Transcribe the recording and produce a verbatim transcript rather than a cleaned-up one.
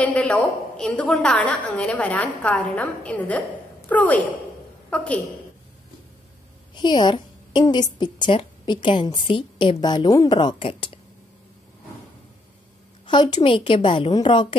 Law എന്തുകൊണ്ടാണ് അങ്ങനെ വരാൻ കാരണം എന്നത് പ്രൂവ് ചെയ്യാം. Okay. Here in this picture we can see a balloon rocket. How to make a balloon rocket?